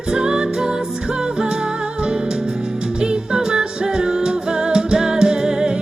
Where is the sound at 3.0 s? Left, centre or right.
Centre.